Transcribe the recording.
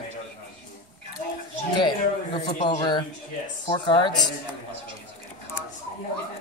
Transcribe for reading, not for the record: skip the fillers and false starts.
Okay, I'm gonna flip over 4 cards.